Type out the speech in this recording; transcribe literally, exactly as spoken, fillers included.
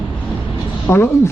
Alors,